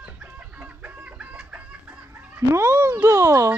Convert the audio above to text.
Ne oldu?